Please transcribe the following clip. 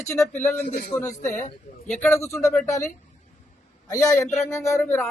చిన్న పిల్లలను తీసుకొని వస్తే ఎక్కడ కూర్చుండబెట్టాలి? అయ్యా యంత్రాంగం గారు, మీరు.